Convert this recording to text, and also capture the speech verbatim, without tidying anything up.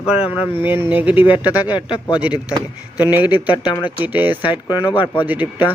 আমরা main negative একটা থাকে, একটা পজিটিভ থাকে। তো নেগেটিভ তারটা আমরা কেটে সাইড করে নেবো আর পজিটিভটা।